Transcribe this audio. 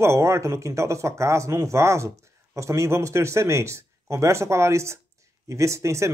Horta, no quintal da sua casa, num vaso, nós também vamos ter sementes. Conversa com a Larissa e vê se tem sementes.